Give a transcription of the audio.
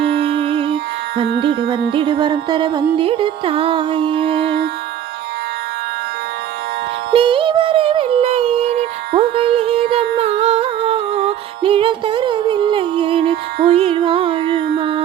வந்திடு வந்திடு வரம் தர வந்திடு தாயே. நீ வரவில்லை எனில் புகழ் ஏதம்மா, நிழல் தரவில்லை எனில் உயிர் வாழுமா.